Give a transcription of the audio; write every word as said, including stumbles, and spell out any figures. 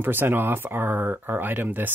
Percent off our, our item this.